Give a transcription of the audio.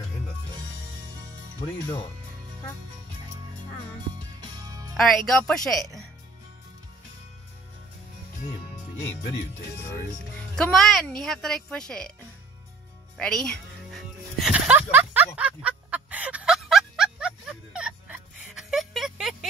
In the thing. What are you doing? Huh? All right, go push it. You ain't videotaping, are you? Come on, you have to like push it. Ready? Fuck you.